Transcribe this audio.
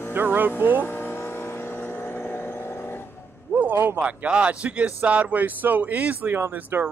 Dirt road pull. Whoa, oh my God, she gets sideways so easily on this dirt